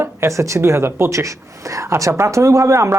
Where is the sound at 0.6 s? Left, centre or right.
Right.